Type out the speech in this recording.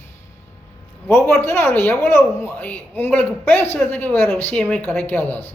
ஒவ்வொருத்தரும் அதில் எவ்வளோ உங்களுக்கு பேசுகிறதுக்கு வேறு விஷயமே கிடைக்காதா சார்?